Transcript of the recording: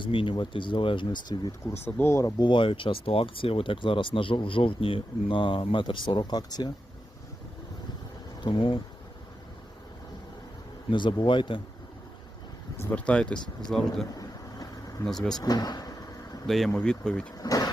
Змінюватись в залежності від курсу долара. Бувають часто акції, от як зараз в жовтні на 1,40 м акція. Тому не забувайте, звертайтесь, завжди на зв'язку, даємо відповідь.